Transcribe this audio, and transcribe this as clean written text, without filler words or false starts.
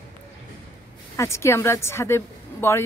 আজকে আমরা ছাদে বড়।